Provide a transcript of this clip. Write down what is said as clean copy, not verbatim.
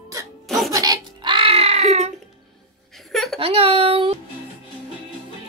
Open it! Ah! Hang on.